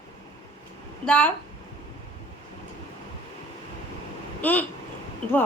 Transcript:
দাও।